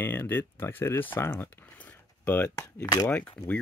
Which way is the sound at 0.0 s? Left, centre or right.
Left.